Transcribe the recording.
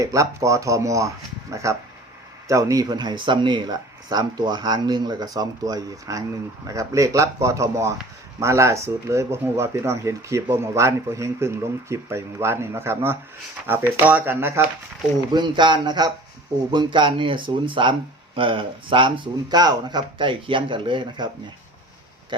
ขลับกทมนะครับ เจ้านี่เพิ่นให้ซ้ำนี่ละสามตัวหางหนึ่งแล้วก็สองตัวอีกหางหนึ่งนะครับ เลขลับกทม มาล่าสุดเลยบ่ฮู้ว่าพี่น้องเห็นคลิปบ่เมื่อวานนี่พอเฮงเพิ่งลงคลิปไปเมื่อวานนี่เนาะครับเนาะเอาไปต่อกันนะครับ ปู่บึงการนะครับ ปู่บึงการนี่03 309นะครับ ใกล้เคียงกันเลยนะครับเนี่ย